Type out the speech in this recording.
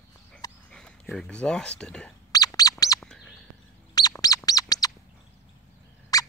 You're exhausted.